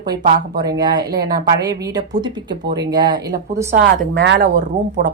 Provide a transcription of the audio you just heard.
போய் பார்க்க போகிறீங்க, இல்லை நான் பழைய வீடை புதுப்பிக்க போகிறீங்க, இல்லை புதுசாக அதுக்கு மேலே ஒரு ரூம் போட.